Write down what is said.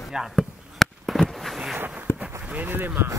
Piano. Sì. Bene le mani.